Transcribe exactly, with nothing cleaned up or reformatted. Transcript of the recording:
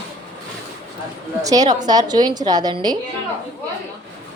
చీర ఒకసారి చూపించరాదండి.